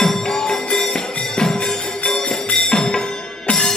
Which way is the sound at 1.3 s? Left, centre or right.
Left.